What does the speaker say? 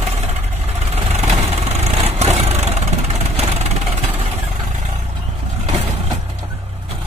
(no speech)